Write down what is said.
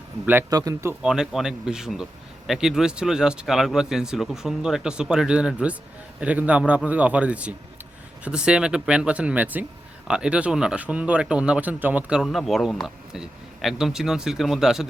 ব্ল্যাকটাও কিন্তু অনেক অনেক বেশি সুন্দর। একই ড্রেস ছিল, জাস্ট কালারগুলো চেঞ্জ ছিল। খুব সুন্দর একটা সুপার হিট ডিজাইনের ড্রেস, এটা কিন্তু আমরা আপনাদেরকে অফারে দিচ্ছি। সাথে সেম একটা প্যান্ট পাচ্ছেন ম্যাচিং। আর এটা হচ্ছে ওড়নাটা, সুন্দর একটা ওড়না পাচ্ছেন, চমৎকার ওড়না, বড় ওড়না। এই যে একদম চিনন সিল্কের মধ্যে আছে।